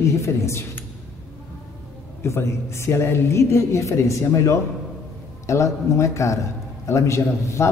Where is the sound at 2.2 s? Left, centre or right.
Left.